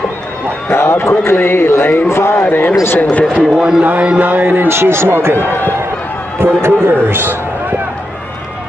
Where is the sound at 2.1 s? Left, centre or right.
Left.